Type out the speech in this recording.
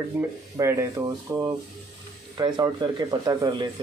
Bad है, तो उसको ट्रेस आउट करके पता कर लेते।